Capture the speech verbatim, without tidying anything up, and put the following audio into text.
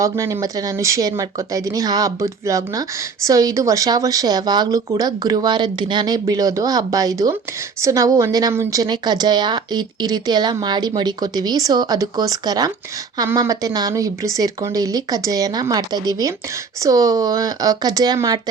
ವ್ಲಾಗ್ನ ನಿಮ್ಮ ಹತ್ರ ನಾನು ಶೇರ್ ಮಾಡ್ಕೊತಾ ಇದ್ದೀನಿ, ಆ ಹಬ್ಬದ ವ್ಲಾಗ್ನ. ಸೊ ಇದು ವರ್ಷ ವರ್ಷ ಯಾವಾಗಲೂ ಕೂಡ ಗುರುವಾರದ ದಿನವೇ ಬೀಳೋದು ಹಬ್ಬ ಇದು. ಸೊ ನಾವು ಒಂದಿನ ಮುಂಚೆನೇ ಕಜ್ಜಾಯ ಈ ಈ ರೀತಿ ಎಲ್ಲ ಮಾಡಿ ಮಡಿಕೋತೀವಿ. ಸೊ ಅದಕ್ಕೋಸ್ಕರ ಅಮ್ಮ ಮತ್ತು ನಾನು ಇಬ್ಬರು ಸೇರಿಕೊಂಡು ಇಲ್ಲಿ ಕಜ್ಜಾಯನ ಮಾಡ್ತಾಯಿದ್ದೀವಿ. ಸೊ ಕಜ್ಜಾಯ ಮಾಡ್ತಾ.